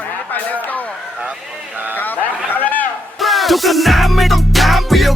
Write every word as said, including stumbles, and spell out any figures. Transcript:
ไป let's go ครับผมครับ ทุกสนามไม่ต้องถาม We.